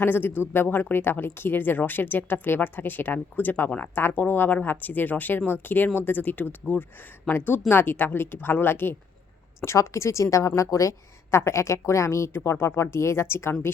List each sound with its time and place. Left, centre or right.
0.0 s a woman's voice: left